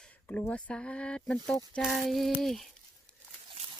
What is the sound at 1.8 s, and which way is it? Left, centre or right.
Speech, centre.